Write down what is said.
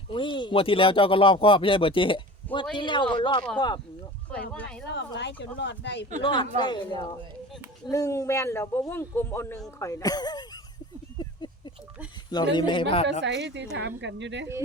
อุ้ย งวดที่แล้วเจ้าก็รอบคอบไม่ใช่บ่เจ๊ งวดที่แล้วก็รอบครอบเนาะ ข่อยว่าให้ รอบหลายจนรอดได้ รอดได้แล้วหนึ่งแม่นแล้วบ่วงกลมเอาหนึ่งข่อยนะ รอบนี้ไม่ให้พลาดเนาะ ใส่ที่ถามกันอยู่เด้